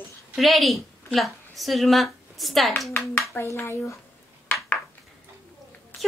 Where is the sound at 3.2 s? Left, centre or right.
Left.